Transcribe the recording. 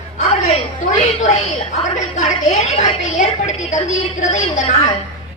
அவர்கள் தொழில்துறையில் அவர்களுக்கான வேலை வாய்ப்பை ஏற்படுத்தி தந்து இருக்கிறது இந்த நாள்.